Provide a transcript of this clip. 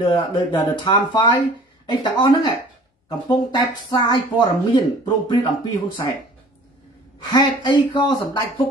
The Time 5 អីទាំងអស់ហ្នឹងកំពុងតែផ្សាយព័ត៌មានព្រោងព្រាតអំពីហ៊ុនសែន។ ហេតុអីក៏សម្ដេចពុក